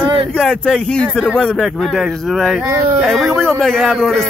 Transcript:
You gotta take heed to the weather recommendations, right? Hey, we gonna make it happen on this.